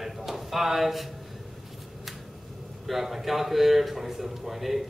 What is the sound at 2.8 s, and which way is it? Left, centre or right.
Speech, centre.